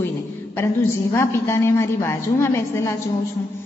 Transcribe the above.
પરંતુ જેવા પિતાને મારી બાજુમાં બેસેલા જોઉં છું.